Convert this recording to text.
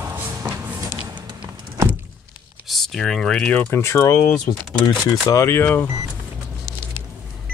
Steering radio controls with Bluetooth audio.